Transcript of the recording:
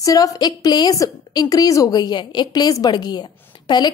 सिर्फ एक place increase हो गई है, एक प्लेस बढ़ गई है। पहले।